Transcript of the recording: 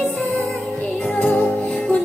사이로.